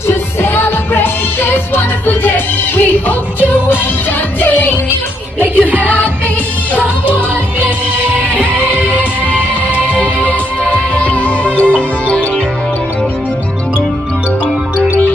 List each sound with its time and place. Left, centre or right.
0.1 s music: left
4.4 s music: left
5.7 s music: right
9.9 s music: left